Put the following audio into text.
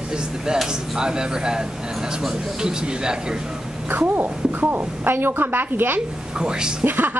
This is the best I've ever had, and that's what keeps me back here. Cool, cool. And you'll come back again? Of course.